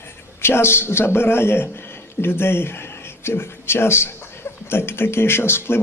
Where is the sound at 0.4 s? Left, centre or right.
Left.